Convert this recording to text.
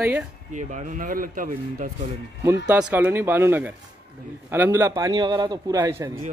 ये बानू नगर लगता है भाई, मुमताज कॉलोनी। मुमताज कॉलोनी बानू नगर। अल्हम्दुलिल्लाह पानी वगैरह तो पूरा है शायद।